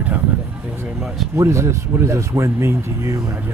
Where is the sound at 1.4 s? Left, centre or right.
Right.